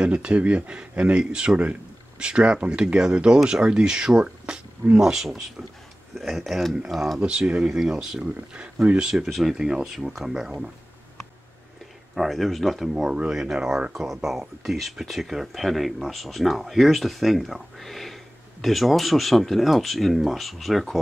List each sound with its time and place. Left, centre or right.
0.0 s speech: centre
7.2 s speech: centre
12.2 s speech: centre